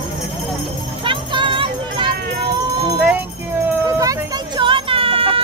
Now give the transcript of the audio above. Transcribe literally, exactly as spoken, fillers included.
Sangkay, we love you! Thank you! Regards kay Chona!